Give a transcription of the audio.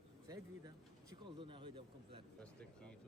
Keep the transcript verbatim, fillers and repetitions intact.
Це дві, да. Чехол до нього йде в комплект. Ось такий тут.